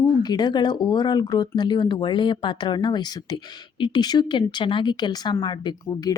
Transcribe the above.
ಗಿಡಗಳ over all ಗ್ರೋತ್ನಲ್ಲಿ ಒಂದು ಒಳ್ಳೆಯ ಪಾತ್ರವನ್ನು ವಹಿಸುತ್ತೆ. ಈ ಟಿಶ್ಯೂ ಚೆನ್ನಾಗಿ ಕೆಲಸ ಮಾಡಬೇಕು, ಗಿಡ.